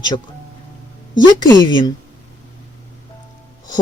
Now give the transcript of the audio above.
Який він?